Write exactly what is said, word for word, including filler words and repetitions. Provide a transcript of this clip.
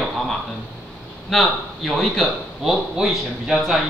有跑马灯。那有一个，我我以前比较在意。